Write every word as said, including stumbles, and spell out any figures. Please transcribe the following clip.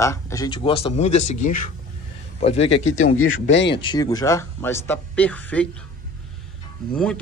A gente gosta muito desse guincho. Pode ver que aqui tem um guincho bem antigo já, mas está perfeito. Muito.